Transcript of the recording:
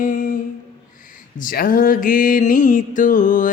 জাগেনি তো।